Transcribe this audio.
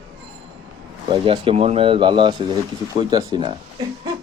কয় যে আজকে মন মেজাজ ভালো আছে, দেখে কিছু কইতাছি না।